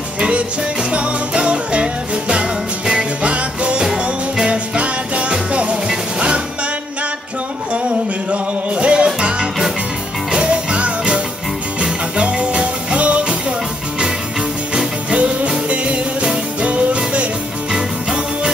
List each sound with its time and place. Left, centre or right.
0.9 s music: right
8.3 s music: right
14.7 s music: right
17.7 s music: centre